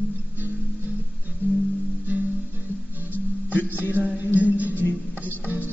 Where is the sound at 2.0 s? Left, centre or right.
Right.